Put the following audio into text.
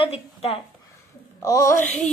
दिखता है। और।